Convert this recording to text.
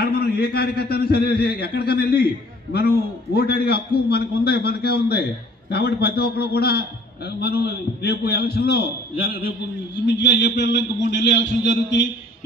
మనం ఏ కార్యకర్త అయినా సరే ఎక్కడికైనా వెళ్ళి మనం ఓటు అడిగే హక్కు మనకు ఉంది, మనకే ఉంది. కాబట్టి ప్రతి ఒక్కరు కూడా మనం రేపు ఎలక్షన్లో, రేపు ఇంచుమించుగా ఏప్రిల్లో ఇంకా 3 నెలలు ఎలక్షన్ జరుగుతాయి.